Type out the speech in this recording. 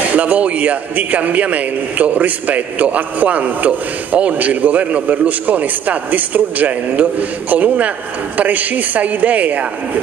La voglia di cambiamento rispetto a quanto oggi il governo Berlusconi sta distruggendo con una precisa idea.